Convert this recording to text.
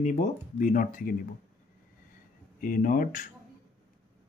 নিব, B not থেকে নিব, এ নট.